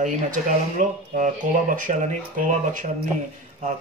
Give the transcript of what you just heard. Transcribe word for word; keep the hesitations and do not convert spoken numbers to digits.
ఈ మధ్యకాలంలో కోవా భక్ష్యాలని కోవా భక్ష్యాన్ని.